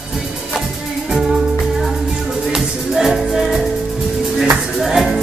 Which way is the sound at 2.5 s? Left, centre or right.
Centre.